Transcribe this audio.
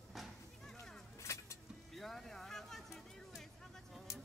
미안해, 알았어. 사과 제대로 해, 사과 제대로.